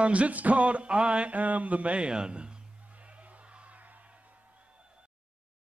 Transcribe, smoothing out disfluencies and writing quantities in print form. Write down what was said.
It's called I Am the Man.